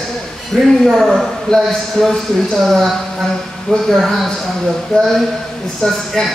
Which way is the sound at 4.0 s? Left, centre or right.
Centre.